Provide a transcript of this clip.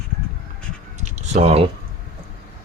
สอง